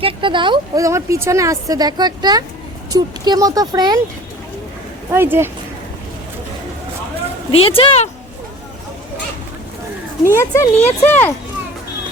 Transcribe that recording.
একটা দাও, ওই আমার পিছনে আসছে দেখো একটা চুটকে মতো ফ্রেন্ড, ওই যে দিয়েছো, নিয়েছে নিয়েছে।